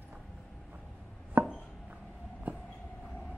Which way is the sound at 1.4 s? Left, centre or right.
Right.